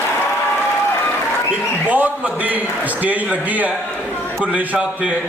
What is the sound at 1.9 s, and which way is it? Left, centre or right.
A man's voice, right.